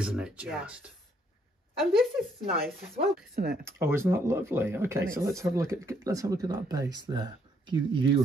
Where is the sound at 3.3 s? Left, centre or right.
Right.